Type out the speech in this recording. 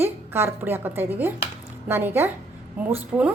ಖಾರದ ಪುಡಿ ಹಾಕೋತಾ ಇದ್ದೀವಿ. ನಾನೀಗ 3 ಸ್ಪೂನು.